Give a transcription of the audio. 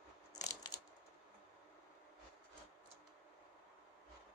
(no speech)